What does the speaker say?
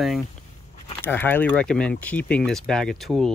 I highly recommend keeping this bag of tools.